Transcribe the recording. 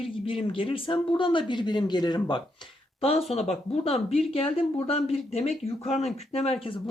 birim gelirsem buradan da bir birim gelirim bak. Daha sonra bak buradan bir geldim, buradan bir, demek yukarının kütle merkezi.